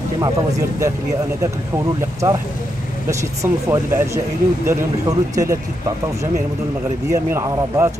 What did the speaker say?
كما عطى وزير الداخلية آنذاك الحلول اللي اقترح باش يتصنفوا هاد الباعة الجائلين ودار لهم الحلول الثلاث اللي تعطاو في جميع المدن المغربية من عربات.